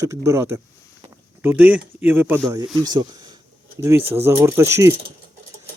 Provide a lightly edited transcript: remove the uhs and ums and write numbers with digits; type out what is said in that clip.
Підбирати. Туди і випадає. І все. Дивіться, загортачі.